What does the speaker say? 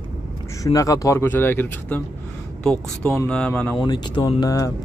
Shunaqa tor ko'chalarga kirib chiqdim. 9 tonna, mana 12 tonna.